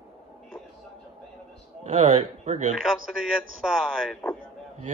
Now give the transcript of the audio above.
Alright, we're good. Here comes to the inside.